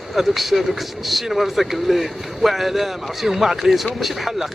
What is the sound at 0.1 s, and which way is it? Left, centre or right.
Speech, centre.